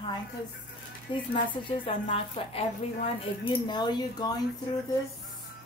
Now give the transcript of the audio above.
Because these messages are not for everyone. If you know you're going through this,